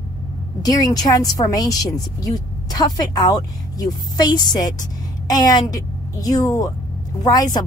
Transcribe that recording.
During transformations, you tough it out, you face it, and you rise